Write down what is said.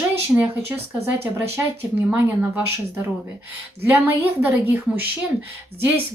Женщины, я хочу сказать, обращайте внимание на ваше здоровье. Для моих дорогих мужчин здесь